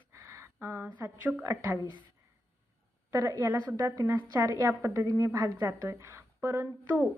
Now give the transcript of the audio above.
7 चोक 28. तर यालासुद्धा 3 4 या पद्धतीने भाग जातो आहे, परंतु.